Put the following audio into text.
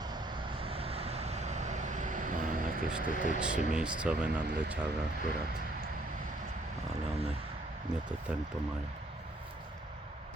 A jakieś tutaj trzy miejscowe nadleciały akurat, ale one nie to tempo mają.